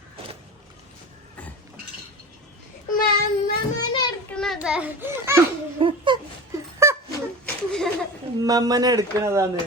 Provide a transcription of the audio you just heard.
മമ്മനെ എടുക്കണതാണ്.